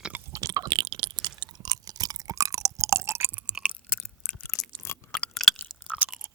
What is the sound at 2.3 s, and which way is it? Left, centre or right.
Chewing, right.